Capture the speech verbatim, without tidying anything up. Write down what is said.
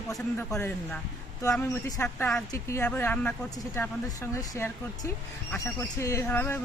পছন্দ করেন না। তো আমি মেথি শাকটা আজকে কীভাবে রান্না করছি সেটা আপনাদের সঙ্গে শেয়ার করছি। আশা করছি এইভাবে।